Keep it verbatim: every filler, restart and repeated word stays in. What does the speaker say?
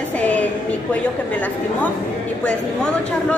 En mi cuello que me lastimó y pues ni modo, Charlotte.